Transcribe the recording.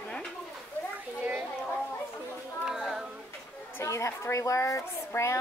Clear. So you have three words, brown.